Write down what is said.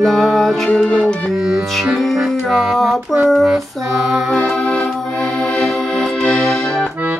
La ce lovit și apăsat.